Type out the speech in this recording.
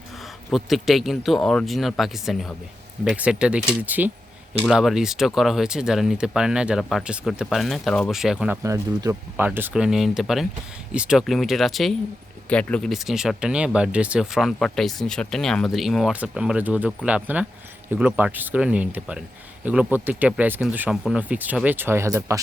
প্রত্যেকটাই কিন্তু অরিজিনাল পাকিস্তানি হবে। ব্যাক সাইডটা দেখিয়ে দিচ্ছি। এগুলো আবার রিস্টক করা হয়েছে। যারা নিতে পারেন না, যারা পারচেস করতে পারেন না, তারা অবশ্যই এখন আপনারা দ্রুত পারচেস করে নিয়ে নিতে পারেন। স্টক লিমিটেড আছে। ক্যাটলগের স্ক্রিনশটটা নিয়ে বা ড্রেসের ফ্রন্ট পার্টটা স্ক্রিনশটটা নিয়ে আমাদের ইমো হোয়াটসঅ্যাপ নাম্বারে যোগাযোগ করলে আপনারা এগুলো পারচেস করে নিয়ে নিতে পারেন। এগুলো প্রত্যেকটা প্রাইস কিন্তু সম্পূর্ণ ফিক্সড হবে 6500।